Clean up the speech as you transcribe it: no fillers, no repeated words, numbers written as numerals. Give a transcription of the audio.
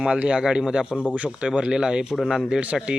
माल या गाडीमध्ये आपण बघू शकतोय भरलेला आहे. पुढे नांदेडसाठी.